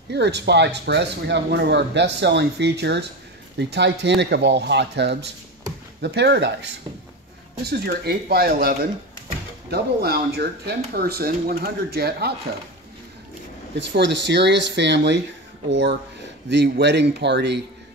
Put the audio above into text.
Here at SpaXpress, we have one of our best-selling features, the Titanic of all hot tubs, the Paradise. This is your 8x11 double lounger, 10-person, 100 jet hot tub. It's for the serious family or the wedding party.